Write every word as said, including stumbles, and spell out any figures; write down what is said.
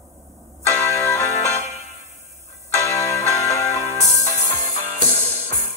(no speech)